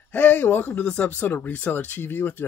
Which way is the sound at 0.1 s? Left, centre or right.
Left.